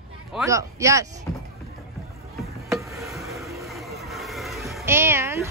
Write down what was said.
On? Go. Yes. And.